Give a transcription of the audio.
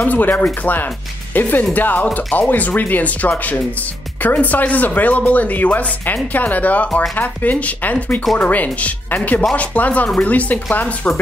Comes with every clamp. If in doubt, always read the instructions. Current sizes available in the US and Canada are 1/2 inch and 3/4 inch, and Kbosh plans on releasing clamps for